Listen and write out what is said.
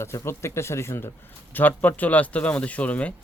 আছে, প্রত্যেকটা শাড়ি সুন্দর। ঝটপট চলে আসতে হবে আমাদের শোরুমে।